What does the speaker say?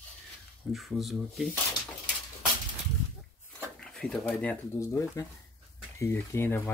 Um difusor aqui. A fita vai dentro dos dois, né? E aqui ainda vai.